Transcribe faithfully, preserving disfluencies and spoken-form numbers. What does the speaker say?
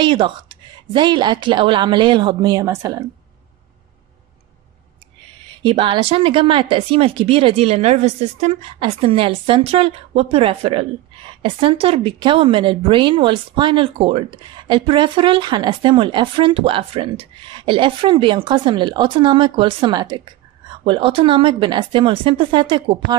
أي ضغط زي الأكل أو العملية الهضمية مثلا. يبقى علشان نجمع التقسيمة الكبيرة دي لل nervous system قسمناها ل central و peripheral. ال center بيتكون من ال brain وال spinal cord. ال peripheral هنقسمه ل efferent و afferent. ال efferent بينقسم لل autonomic وال somatic، وال autonomic بنقسمه ل sympathetic و.